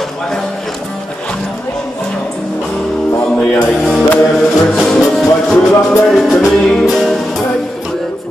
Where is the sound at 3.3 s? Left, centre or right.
Left.